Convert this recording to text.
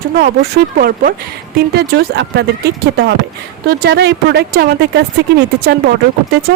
জন্য অবশ্যই পরপর 3টা জুস আপনাদেরকে খেতে হবে। তো যারা এই প্রোডাক্টটি আমাদের কাছ থেকে নিতে চান বা অর্ডার করতে চান,